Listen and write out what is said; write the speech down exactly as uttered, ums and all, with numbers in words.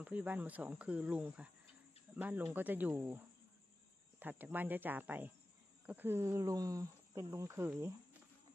ผู้ใหญ่บ้านหมู่สองคือลุงค่ะ บ้านลุงก็จะอยู่ ถัดจากบ้านจ้าจ๋าไป ก็คือลุงเป็นลุงเขย